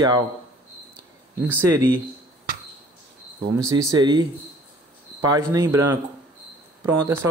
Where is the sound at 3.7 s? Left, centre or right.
Centre.